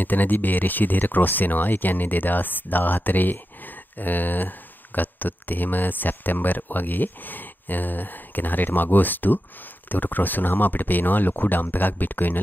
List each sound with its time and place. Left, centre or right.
0.0 s speech: left